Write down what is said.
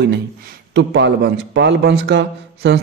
नहीं। तो पाल वंश का।